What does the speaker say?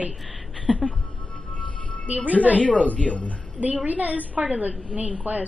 The arena, To the Heroes Guild. The arena is part of the main quest.